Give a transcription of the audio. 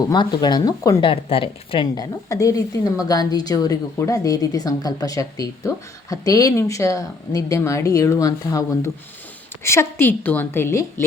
ಮಾತುಗಳನ್ನು ಕೊಂಡಾಡ್ತಾರೆ ಫ್ರೆಂಡನ್ನು. ಅದೇ ರೀತಿ ನಮ್ಮ ಗಾಂಧೀಜಿಯವರಿಗೂ ಕೂಡ ಅದೇ ರೀತಿ ಸಂಕಲ್ಪ ಶಕ್ತಿ ಇತ್ತು. 10 ನಿಮಿಷ ನಿದ್ದೆ ಮಾಡಿ ಏಳುವಂತಹ ಒಂದು ಶಕ್ತಿ ಇತ್ತು ಅಂತ ಇಲ್ಲಿ.